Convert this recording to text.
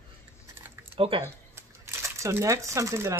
Okay, so next, something that I